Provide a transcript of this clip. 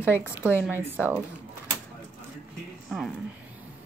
If I explain myself.